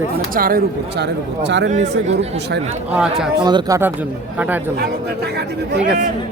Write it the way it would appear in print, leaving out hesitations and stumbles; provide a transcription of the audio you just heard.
মানে চারের উপর, চারের উপর, চারের নিচে গরু পোষায় না। আচ্ছা। আমাদের কাটার জন্য। কাটার জন্য, ঠিক আছে।